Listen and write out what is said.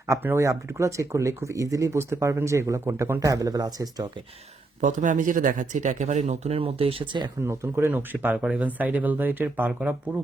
আপনারা ওই আপডেটগুলো চেক করলে খুব ইজিলি বুঝতে পারবেন যে এগুলো কোনটা কোনটা অ্যাভেলেবেল আছে স্টকে। প্রথমে আমি যেটা দেখাচ্ছি এটা একেবারে নতুনের মধ্যে এসেছে, এখন নতুন করে নকশি পার করা এবং সাইডে ভেলভেটের পার করা পুরো।